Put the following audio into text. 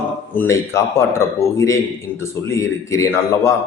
உன்னை காப்பாற்றப் போகிறேன் என்று சொல்லியிருக்கிறேன் அல்லவா?